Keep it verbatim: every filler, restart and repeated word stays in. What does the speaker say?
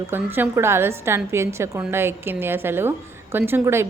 కొంచెం కూడా అలసట అనిపించకుండా ఎక్కింది అసలు. కొంచెం కూడా.